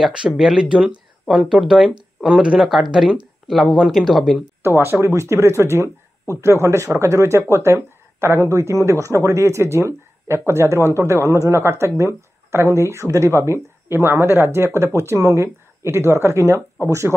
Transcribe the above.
142 জন অন্ত্যোদয় অন্ন যোজনা কার্ডধারী লাভবান কিন্তু হবেন। তো আশা করি বুঝতে পেরেছো যে উত্তরাখণ্ডের সরকার যে রয়েছে এক কথায় তারা কিন্তু ইতিমধ্যে ঘোষণা করে দিয়েছে যে এক কথায় যাদের অন্ত্যোদয় অন্ন যোজনা কার্ড থাকবে তারা কিন্তু এই সুবিধাটি পাবে। এবং আমাদের রাজ্যে এক কথায় পশ্চিমবঙ্গে এটি দরকার কিনা অবশ্যই।